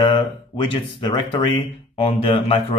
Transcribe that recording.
The widgets directory on the micro.